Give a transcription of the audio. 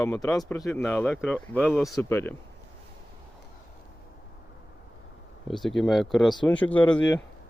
Транспорті на електровелосипеді. Ось такий має красунчик зараз є.